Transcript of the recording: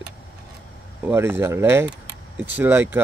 What is a leg? It's like